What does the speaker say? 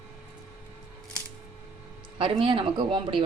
அருமையாக நமக்கு ஓம்பொடி.